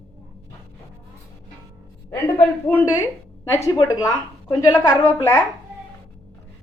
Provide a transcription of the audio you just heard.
2 பல் பூண்டு நச்சு போட்டுக்கலாம். கொஞ்சம் கருவேப்பிலை.